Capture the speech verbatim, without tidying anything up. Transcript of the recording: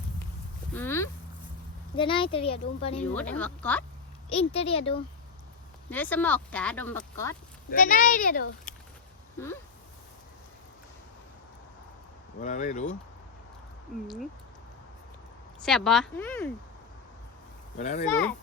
Mm. Den är inte redo. Bara Jo, det var gott. Inte redo. Det smakar, de var gott. Den är redo. Var den redo? แซ่บบ่ Mm. Var den redo?